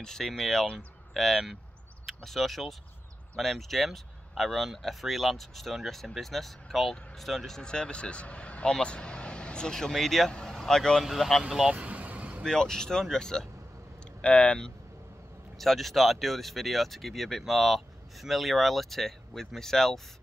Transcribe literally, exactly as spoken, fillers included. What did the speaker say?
See me on um, my socials. My name's James. I run a freelance stone dressing business called Stone Dressing Services. On my social media, I go under the handle of the Yorkshire Stone Dresser. Um, so I just thought I'd do this video to give you a bit more familiarity with myself.